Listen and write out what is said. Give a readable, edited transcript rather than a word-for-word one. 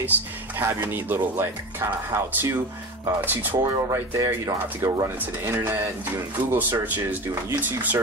Have your neat little like kind of how-to tutorial right there. You don't have to go running to the internet and doing Google searches, doing YouTube searches.